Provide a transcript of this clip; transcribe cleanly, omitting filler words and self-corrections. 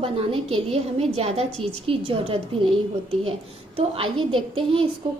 बनाने के लिए हमें ज़्यादा चीज़ की ज़रूरत भी नहीं होती है। तो आइए देखते हैं इसको।